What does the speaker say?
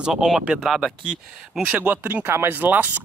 Ó, uma pedrada aqui, não chegou a trincar, mas lascou.